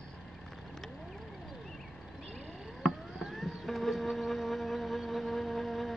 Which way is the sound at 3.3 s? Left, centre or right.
Centre.